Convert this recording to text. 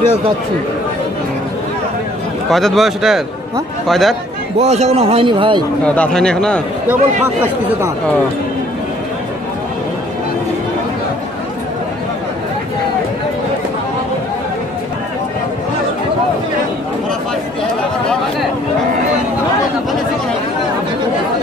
যাচ্ছি। কয় দাঁত বয়স এটার? হ্যাঁ? কয় দাঁত? বয়স এখনো হয়নি ভাই। দাঁত হয়নি এখনো? কেবল ফাঁক কাটতেছে দাঁত। ও।